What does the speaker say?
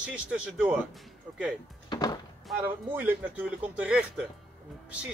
Precies tussendoor. Oké. Maar dat wordt moeilijk natuurlijk om te richten. Om precies.